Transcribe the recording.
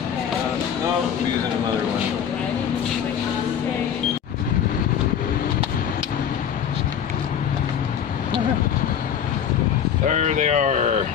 No, I'm using another one. There they are.